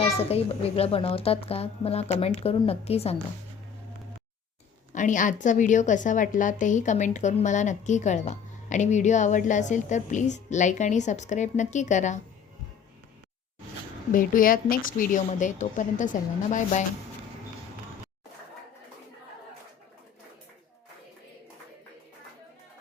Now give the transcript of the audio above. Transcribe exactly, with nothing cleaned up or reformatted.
असं काही वेगळं बनवतात का? मला कमेंट करून नक्की सांगा. आणि आजचा व्हिडिओ कसा वाटला तेही कमेंट करून मला नक्की कळवा. आणि व्हिडिओ आवडला असेल तर प्लीज लाईक आणि सबस्क्राईब नक्की करा. भेटूयात नेक्स्ट व्हिडिओमध्ये, तोपर्यंत सर्वांना बाय बाय.